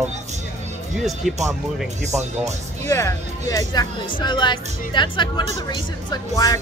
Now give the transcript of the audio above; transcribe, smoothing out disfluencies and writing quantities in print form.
You just keep on moving, keep on going. Yeah, exactly. So like that's like one of the reasons like why I